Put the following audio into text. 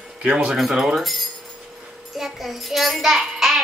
¿Qué vamos a cantar ahora? La canción de